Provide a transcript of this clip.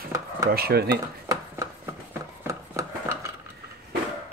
Crusher in it.